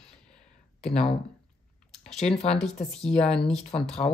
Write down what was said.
Genau. Schön fand ich, dass hier nicht von Trauer